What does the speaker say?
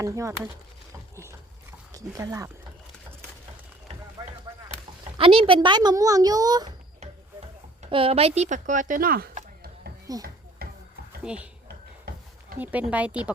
ยอดมัน กิ๋นกับลาบ อันนี้เป๋นใบมะม่วงอยู่ เออ ใบตี้ปะกอยตวยเนาะ นี่เป๋นใบตี้ปะ